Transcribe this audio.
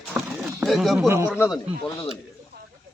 পরে না জানি, পরে না জানি।